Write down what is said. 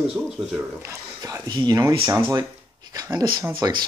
Source material. God, you know what he sounds like? He kind of sounds like.